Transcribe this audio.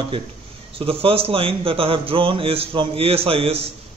Market. So the first line that I have drawn is from ASIS.